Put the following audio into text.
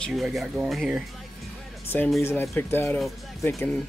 Issue I got going here. Same reason I picked that up, thinking